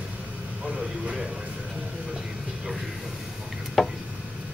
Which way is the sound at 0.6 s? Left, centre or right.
Centre.